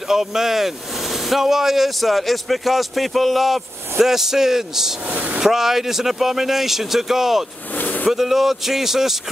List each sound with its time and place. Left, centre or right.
0.1 s a man's voice: centre
5.1 s speech: right
5.4 s speech: centre
7.7 s a sound: left
8.1 s speech: centre